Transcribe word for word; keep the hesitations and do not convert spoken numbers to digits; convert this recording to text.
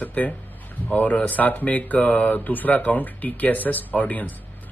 सकते हैं। और साथ में एक दूसरा account T K S S audience.